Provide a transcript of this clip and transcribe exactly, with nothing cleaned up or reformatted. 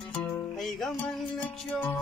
Hayga mannajo.